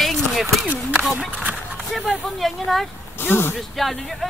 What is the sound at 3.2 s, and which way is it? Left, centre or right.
Speech, left.